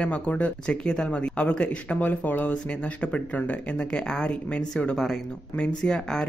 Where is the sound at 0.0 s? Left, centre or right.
Centre.